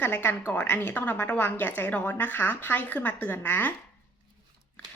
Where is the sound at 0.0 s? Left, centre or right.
Left.